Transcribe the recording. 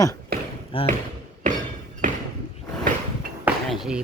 Ayan, si